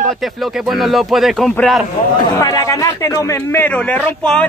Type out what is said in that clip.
Este flow que vos no lo puedes comprar. Para ganarte no me esmero, le rompo ahora.